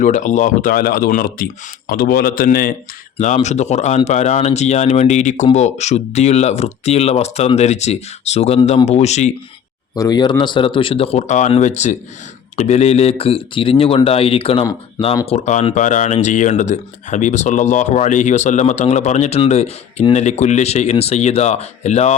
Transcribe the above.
അള്ളാഹു തആല അത് ഉണർത്തി. അതുപോലെ തന്നെ നാം ശുദ്ധ ഖുർആൻ പാരായണം ചെയ്യാൻ വേണ്ടിയിരിക്കുമ്പോൾ ശുദ്ധിയുള്ള വൃത്തിയുള്ള വസ്ത്രം ധരിച്ച് സുഗന്ധം പൂശി ഒരു ഉയർന്ന സ്ഥലത്ത് വിശുദ്ധ ഖുർആൻ വെച്ച് ഖിബിലയിലേക്ക് തിരിഞ്ഞുകൊണ്ടായിരിക്കണം നാം ഖുർആൻ പാരായണം ചെയ്യേണ്ടത്. ഹബീബ് സല്ലല്ലാഹു അലൈഹി വസല്ലമ തങ്ങൾ പറഞ്ഞിട്ടുണ്ട്, ഇന്ന ലിക്കുല്ലി ഷൈഇൻ സയ്യിദ, എല്ലാ